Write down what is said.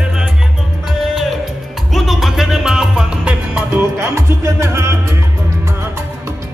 Gị nọ nna. Unu gwakene m afa ndị mmadụ ka m tụkene ha.